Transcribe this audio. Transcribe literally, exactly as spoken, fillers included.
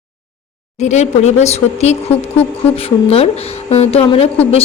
মন্দিরের পরিবেশ সত্যি খুব খুব খুব সুন্দর। তো আমরা খুব বেশি।